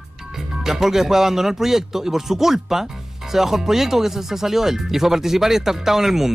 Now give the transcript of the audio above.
Jean Paul que después abandonó el proyecto y por su culpa se bajó el proyecto porque se salió él. Y fue a participar y está octavo en el mundo.